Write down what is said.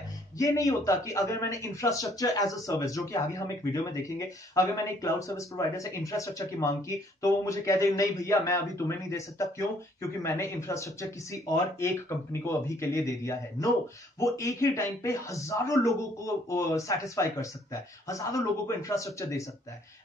ये नहीं होता कि अगर मैंने infrastructure as a service, जो कि आगे हम एक वीडियो में देखेंगे, अगर मैंने एक cloud service provider से इंफ्रास्ट्रक्चर की मांग की तो वो मुझे कह दे नहीं भैया मैं अभी तुम्हें नहीं दे सकता, क्यों? क्योंकि मैंने इंफ्रास्ट्रक्चर किसी और एक कंपनी को अभी के लिए दे दिया है। नो, वो एक ही टाइम पे हजारों लोगों को सेटिस्फाई कर सकता है, हजारों लोगों को इंफ्रास्ट्रक्चर दे सकता है।